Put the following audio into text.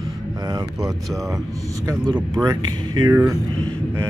But it's got a little brick here.